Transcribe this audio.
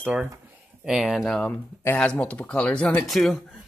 Store, and it has multiple colors on it too.